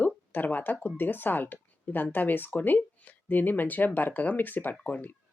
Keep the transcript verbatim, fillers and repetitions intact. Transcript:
తర్వాత కొద్దిగా సాల్ట్, ఇదంతా వేసుకొని దీన్ని మంచిగా బరకగా మిక్సీ పట్టుకోండి.